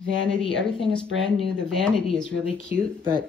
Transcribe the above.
Vanity, everything is brand new. The vanity is really cute, but